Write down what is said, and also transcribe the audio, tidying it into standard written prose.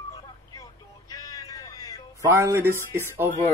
Finally, this is over.